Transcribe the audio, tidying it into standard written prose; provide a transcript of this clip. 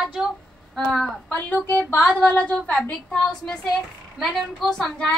जो पल्लू के बाद वाला जो फैब्रिक था उसमें से मैंने उनको समझाया।